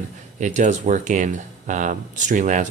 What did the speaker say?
It does work in Streamlabs.